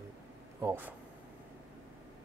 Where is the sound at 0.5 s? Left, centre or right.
Centre.